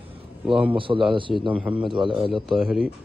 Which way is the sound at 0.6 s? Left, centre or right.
Centre.